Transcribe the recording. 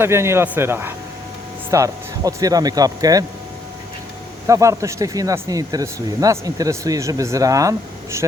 Ustawianie lasera. Start. Otwieramy klapkę. Ta wartość w tej chwili nas nie interesuje. Nas interesuje, żeby z run.